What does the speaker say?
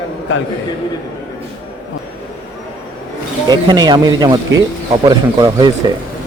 কালকে। এখানেই আমির জামাতকে অপারেশন করা হয়েছে।